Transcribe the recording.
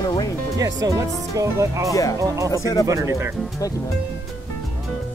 Gonna rain pretty Yeah, so let's go. I'll help you move underneath there. Thank you, man.